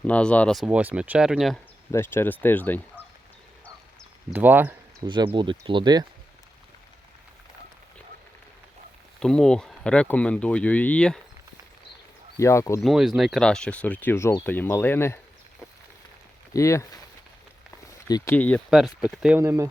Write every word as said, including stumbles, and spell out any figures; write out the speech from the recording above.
На зараз восьме червня, десь через тиждень два вже будуть плоди. Тому рекомендую її як одну із найкращих сортів жовтої малини і які є перспективними.